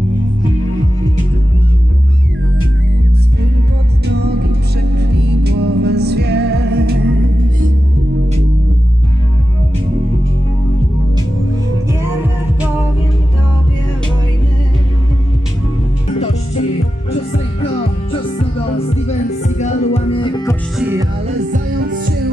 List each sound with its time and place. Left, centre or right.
4.1 s music: right
19.0 s music: left
20.8 s music: centre
21.5 s music: right